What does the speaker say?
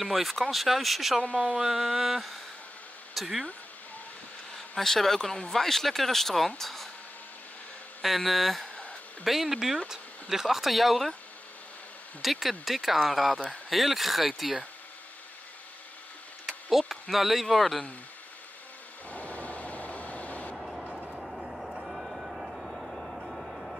Mooie vakantiehuisjes allemaal te huur. Maar ze hebben ook een onwijs lekker restaurant. En ben je in de buurt? Ligt achter Joure. Dikke, dikke aanrader. Heerlijk gegeten hier. Op naar Leeuwarden.